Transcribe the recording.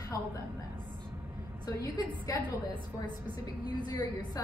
Tell them this. So you can schedule this for a specific user, yourself.